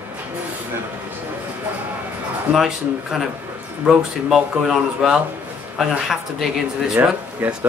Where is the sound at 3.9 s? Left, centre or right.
Centre.